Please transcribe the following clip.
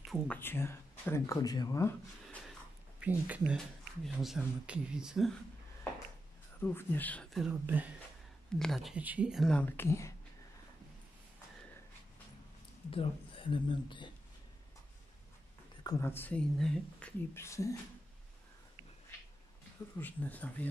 Punkcie rękodzieła. Piękne wiązanki widzę. Również wyroby dla dzieci, lalki. Drobne elementy dekoracyjne, klipsy, różne zawiasy.